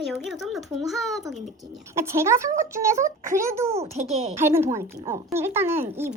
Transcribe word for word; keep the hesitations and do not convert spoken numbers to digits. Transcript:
여기도 좀 더 동화적인 느낌이야. 그러니까 제가 산 것 중에서 그래도 되게 밝은 동화 느낌. 어. 일단은 이.